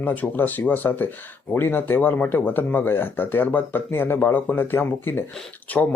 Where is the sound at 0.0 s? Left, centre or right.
Left.